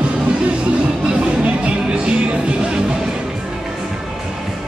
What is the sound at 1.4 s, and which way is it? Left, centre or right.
Music, right.